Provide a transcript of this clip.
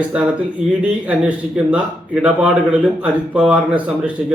അടിസ്ഥാനത്തിൽ ED അന്വേഷിക്കുന്ന ഇടപാടുകളിലും അജിത് പവാറിനെ സംരക്ഷിക്കുന്ന.